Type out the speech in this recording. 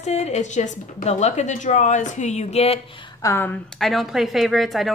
It's just the luck of the draw is who you get. I don't play favorites. I don't.